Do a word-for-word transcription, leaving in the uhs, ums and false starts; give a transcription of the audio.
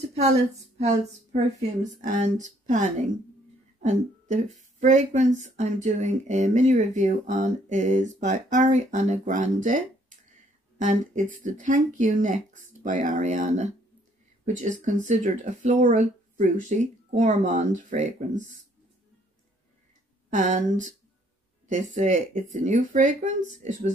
To palettes, palettes, perfumes and panning. And the fragrance I'm doing a mini review on is by Ariana Grande, and it's the Thank You Next by Ariana, which is considered a floral, fruity, gourmand fragrance. And they say it's a new fragrance. It was